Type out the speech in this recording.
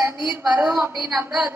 நீர் வரும் அப்படின்னா கூட அது.